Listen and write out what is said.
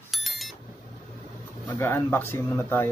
Mag-unboxing muna tayo.